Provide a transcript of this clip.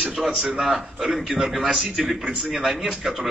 Ситуация на рынке энергоносителей при цене на нефть, которая